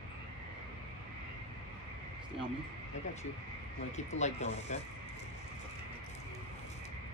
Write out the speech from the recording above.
Stay on me. I got you. I'm gonna keep the light going, okay?